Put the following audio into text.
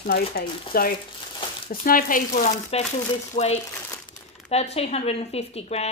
Snow peas. So the snow peas were on special this week. They're 250 grams.